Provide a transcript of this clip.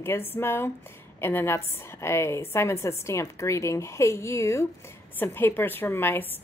Gizmo. And then that's a Simon Says Stamp greeting, hey you. Some papers from my